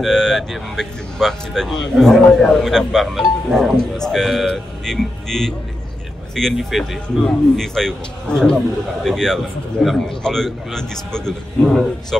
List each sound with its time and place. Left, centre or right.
0.0 s speech: centre